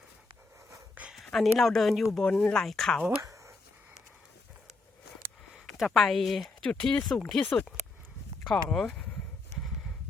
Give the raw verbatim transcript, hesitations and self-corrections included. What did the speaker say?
อันนี้เราเดินอยู่บนไหล่เขา จะไปจุดที่สูงที่สุด ของ